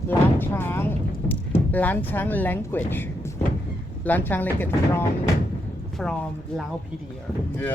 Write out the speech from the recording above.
ล้านช้าง ล้านช้าง language ล้านช้าง language from Lao PDR. Yeah.